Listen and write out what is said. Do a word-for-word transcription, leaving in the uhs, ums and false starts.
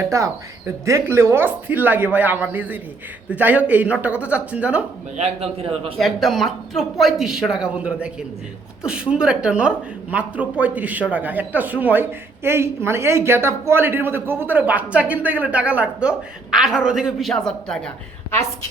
এটা দেখলে অস্থির লাগে ভাই আমার নিজেরই। তো যাই হোক, এই নটটা কত চাচ্ছেন জানো? ভাই একদম তিন হাজার পাঁচশো। একদম মাত্র পঁয়ত্রিশশো টাকা। বন্ধুরা দেখেন কত সুন্দর একটা নর, মাত্র পঁয়ত্রিশশো টাকা। একটা সময় এই মানে এই গেট আপ কোয়ালিটির মধ্যে কবুতরের বাচ্চা কিনতে গেলে টাকা লাগতো আঠারো থেকে বিশ হাজার টাকা। আজকে।